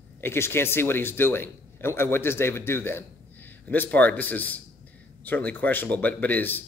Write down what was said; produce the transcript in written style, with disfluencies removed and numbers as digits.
Achish can't see what he's doing. And what does David do then? In this part, this is certainly questionable, but is